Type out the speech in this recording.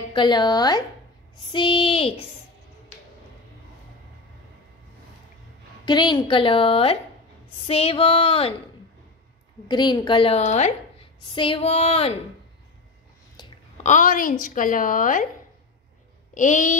Color 6. Green color 7. Green color 7. Orange color 8.